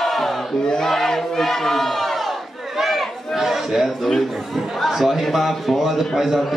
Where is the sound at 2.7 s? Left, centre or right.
Centre.